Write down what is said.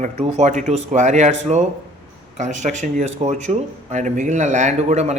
మనకు 242 square యార్డ్స్లో construction చేసుకోవచ్చు. And మిగిలిన ల్యాండ్ కూడా మనకి.